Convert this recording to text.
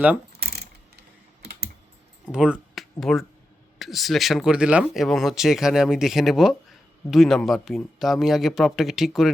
Volt volt selection করে দিলাম এবং হচ্ছে এখানে আমি দেখে নেব 2 নাম্বার পিন। তা আমি আগে প্রবটাকে ঠিক করে।